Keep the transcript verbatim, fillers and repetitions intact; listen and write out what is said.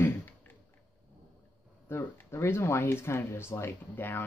The, the reason why he's kind of just like down.